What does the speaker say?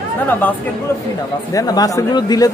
না না, বাস্কেটগুলো ফ্রি না। দেন না, বাস্কেটগুলো দিলে।